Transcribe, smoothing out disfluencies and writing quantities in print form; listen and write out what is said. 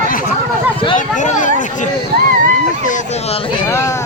ভালোবাসার শিল্পী।